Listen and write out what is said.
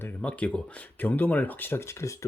맡기고 경도만을 확실하게 지킬 수 있도록.